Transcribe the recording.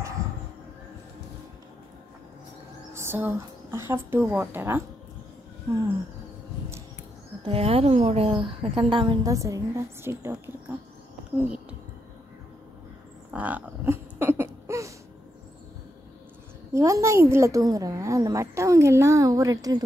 So I have two வாட்டரா. யாரும் ஓட கண்டாமல் இருந்தால் சரி. இந்த ஸ்ட்ரீட் டாக் இருக்கா தூங்கிட்டு. இவன் தான் இதில் தூங்குறவன். அந்த மற்றவங்க எல்லாம் ஒவ்வொரு இடத்துலையும்.